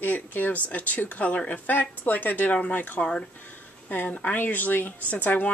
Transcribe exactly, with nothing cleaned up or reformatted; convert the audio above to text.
It gives a two color effect like I did on my card. And I usually, since I want